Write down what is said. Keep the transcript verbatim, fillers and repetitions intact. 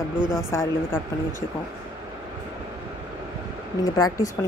Blue தான் சாரீலேருந்து cut பண்ணி வச்சுருக்கோம். நீங்கள் ப்ராக்டிஸ் பண்ணி.